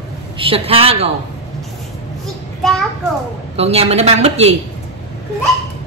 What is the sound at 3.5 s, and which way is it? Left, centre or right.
A woman's voice, centre.